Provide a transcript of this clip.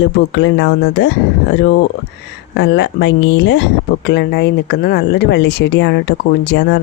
പൂക്കളുണ്ടാവുന്നത്. ഒരു നല്ല ഭംഗിയിൽ പൂക്കളുണ്ടായി നിൽക്കുന്ന നല്ലൊരു വള്ളിച്ചെടിയാണ് കേട്ടോ കൂഞ്ചിയ എന്ന്.